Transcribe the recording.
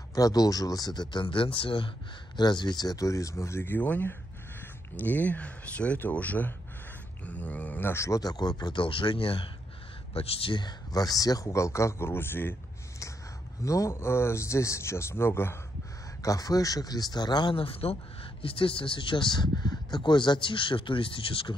Продолжилась эта тенденция развития туризма в регионе. И все это уже нашло такое продолжение почти во всех уголках Грузии. Ну, здесь сейчас много кафешек, ресторанов. Но, естественно, сейчас такое затишье в туристическом.